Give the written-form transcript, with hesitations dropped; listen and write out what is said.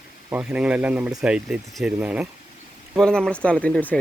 വാഹനങ്ങളെല്ലാം നമ്മുടെ സൈറ്റിൽ എത്തിച്ചേരുന്നതാണ്. അതുപോലെ നമ്മുടെ സ്ഥലത്തിന്റെ ഒരു